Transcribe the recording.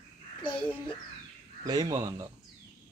Plain. Plain പോകുന്നുണ്ടോ?